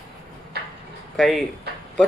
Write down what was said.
Kay.